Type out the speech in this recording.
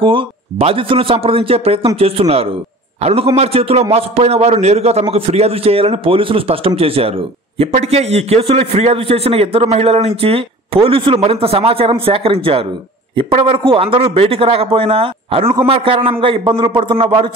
బాధితులను సంప్రదించే ప్రయత్నం చేస్తున్నారు. అరుణ్ కుమార్ చేతిలో మోసపోయిన వారు నేరుగా తమకు ఫిర్యాదు చేయాలని పోలీసులు స్పష్టం చేశారు. ఇప్పటికే ఈ కేసులో ఫిర్యాదు చేసిన ఇద్దరు మహిళల నుంచి పోలీసులు మరింత సమాచారం సేకరించారు. ఇప్పటి వరకు అందరూ బయటికి రాకపోయినా అరుణ్ కుమార్ కారణంగా ఇబ్బందులు పడుతున్న వారు